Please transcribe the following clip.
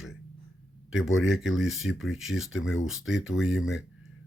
Ты бо рекл еси пречистыми усты Твоими.